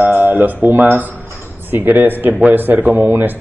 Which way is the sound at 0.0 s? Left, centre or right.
Right.